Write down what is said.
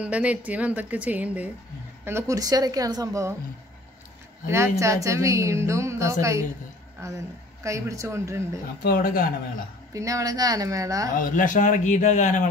നെറ്റിയും എന്തൊക്കെ ചെയ്യുന്നുണ്ട്, എന്താ കുരിശരൊക്കെയാണ് സംഭവം. പിന്നെ അച്ചാച്ചൻ വീണ്ടും എന്തോ കൈ അതന്നെ കൈ പിടിച്ചു കൊണ്ടിട്ടുണ്ട്. അപ്പൊ അവിടെ ഗാനമേള. പിന്നെ അവിടെ ഗാനമേള. 1 ലക്ഷം ഇറക്കിയിട്ടാ ഗാനമേള.